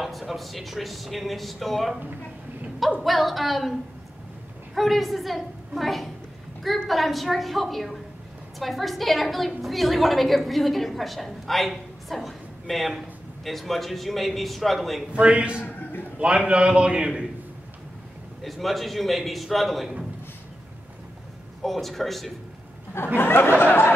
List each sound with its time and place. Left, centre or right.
0.0 s a woman's voice: centre
3.0 s a woman's voice: centre
4.7 s a woman's voice: centre
15.1 s a man's voice: right
18.4 s a woman's voice: centre
21.6 s a woman's voice: centre
23.1 s speech: left